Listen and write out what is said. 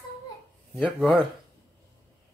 Yep, go ahead.